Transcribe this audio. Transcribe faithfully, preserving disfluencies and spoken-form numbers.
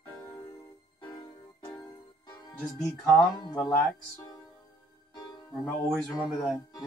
Just be calm, relax. Remember, always remember that.